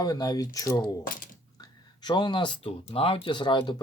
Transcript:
Навіть чого. Що у нас тут? Наутіс, Райдо.